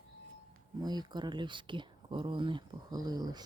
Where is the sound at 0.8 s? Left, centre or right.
Centre.